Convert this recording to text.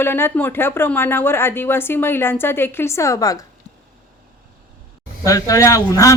आंदोलनात मोठ्या प्रमाणावर आदिवासी महिलांचा देखील सहभाग. तळतळ्या उन्हा.